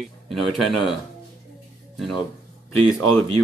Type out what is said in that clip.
You know, we're trying to, you know, please all of you.